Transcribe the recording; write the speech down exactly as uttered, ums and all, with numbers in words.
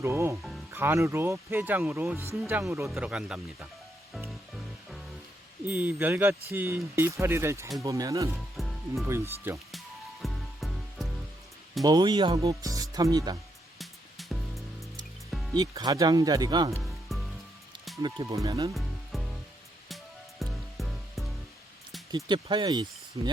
로 간으로, 폐장으로, 신장으로 들어간답니다. 이 멸가치 이파리를 잘 보면은 음, 보이시죠? 머위하고 비슷합니다. 이 가장자리가 이렇게 보면은 깊게 파여 있으면.